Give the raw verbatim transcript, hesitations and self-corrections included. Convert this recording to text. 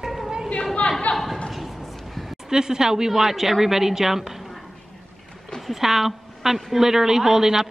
Two, one, go. This is how we watch everybody jump. This is how I'm literally holding up